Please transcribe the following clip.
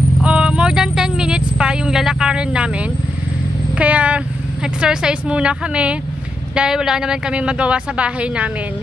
Oh, more than 10 minutes pa yung lalakarin namin. Kaya exercise muna kami dahil wala naman kami magawa sa bahay namin.